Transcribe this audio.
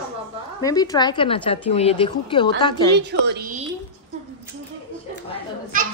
मैं भी ट्राई करना चाहती हूँ, ये देखूँ कि होता क्या है। छोरी।